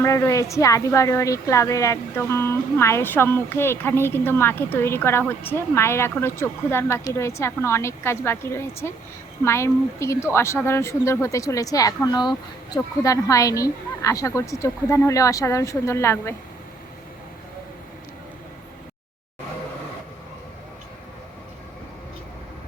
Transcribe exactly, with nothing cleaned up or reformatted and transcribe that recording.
আমরা রয়েছি আদি বারোয়ারি ক্লাবের একদম মায়ের সম্মুখে। এখানেই কিন্তু মাকে তৈরি করা হচ্ছে। মায়ের এখনও চক্ষুদান বাকি রয়েছে, এখনও অনেক কাজ বাকি রয়েছে। মায়ের মূর্তি কিন্তু অসাধারণ সুন্দর হতে চলেছে, এখনও চক্ষুদান হয়নি। আশা করছি চক্ষুদান হলে অসাধারণ সুন্দর লাগবে।